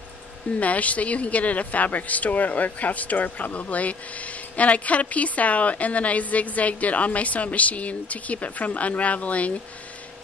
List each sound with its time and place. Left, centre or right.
0.6 s a woman's voice: left